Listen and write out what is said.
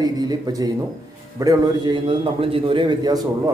രീതിയിൽ ഇപ്പോൾ ചെയ്യുന്നു. ഇവിടെയുള്ളവർ ചെയ്യുന്നതും നമ്മളും ചെയ്യുന്ന ഒരേ വ്യത്യാസമുള്ളൂ.